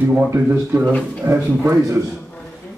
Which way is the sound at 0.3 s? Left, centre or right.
Right.